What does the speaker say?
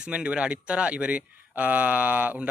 ഒരു അടിത്തറ ഇവർ.